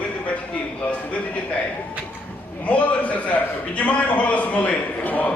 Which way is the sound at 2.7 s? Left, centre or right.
Left.